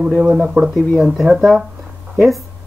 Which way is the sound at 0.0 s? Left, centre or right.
Right.